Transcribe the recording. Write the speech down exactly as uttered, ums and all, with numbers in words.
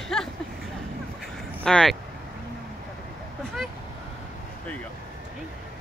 All right. There you go.